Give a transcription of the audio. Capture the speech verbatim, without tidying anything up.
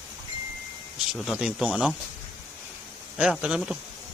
Sunod natin itong ano. Ayan, tanggal mo to.